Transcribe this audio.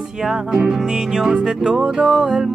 Niños de todo el